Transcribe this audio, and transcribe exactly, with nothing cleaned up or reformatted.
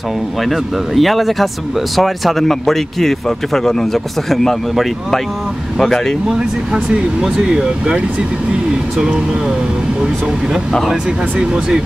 छौँ होइन। यहाँलाई चाहिँ खास सवारी साधनमा बढी के प्रिफर गर्नुहुन्छ, कस्तो बढी बाइक वा गाडी? मलाई चाहिँ खासै म चाहिँ गाडी चाहिँ त्यति चलाउन म रुचाउँदिनँ। मलाई चाहिँ खासै म चाहिँ।